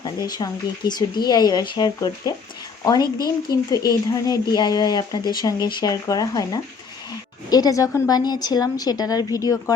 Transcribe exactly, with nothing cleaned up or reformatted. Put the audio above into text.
আপনাদের সঙ্গে কিছু ডিআইওয়াই শেয়ার করতে। অনেক দিন কিন্তু এই ধরনের ডিআইওয়াই আপনাদের সঙ্গে শেয়ার করা হয় না। এটা যখন বানিয়েছিলাম সেটার আর ভিডিও করা।